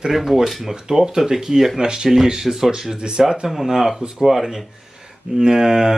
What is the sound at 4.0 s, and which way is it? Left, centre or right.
Speech, right.